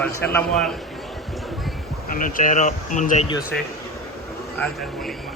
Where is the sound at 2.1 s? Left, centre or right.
Left.